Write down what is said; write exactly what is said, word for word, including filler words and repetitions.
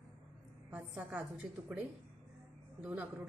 पाच सहा काजूचे तुकडे, दोन अक्रोड.